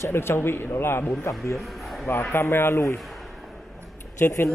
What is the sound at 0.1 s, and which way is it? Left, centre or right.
Speech, left.